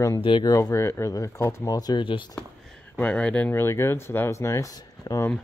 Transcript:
On the digger over it, or the cultimulcher, just went right in really good, so that was nice.